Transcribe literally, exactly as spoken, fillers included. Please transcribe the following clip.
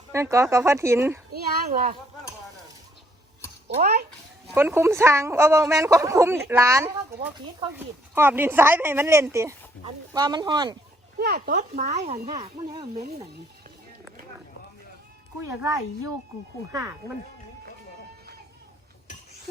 นั่นก็กับพ่อทิน อีหยังล่ะโอ้ย คนคุ้มสร้างว่าบ่แม่นคนคุ้มหลาน เขาก็บ่ผิดเขาหยิบ หอบดินทรายไปให้มันเล่นติว่ามันฮ้อน เพื่อตดไม้หันหากมันให้มันเหม็นนั่นกูอยากไล่อยู่กูกูหากมัน